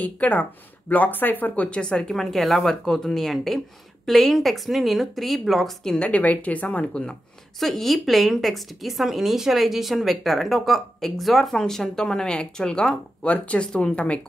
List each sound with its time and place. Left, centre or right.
0.0 s speech: left
1.5 s a woman's voice: left
2.1 s a woman's voice: centre
5.9 s a woman's voice: left
7.6 s a woman's voice: centre; by 14.2 s left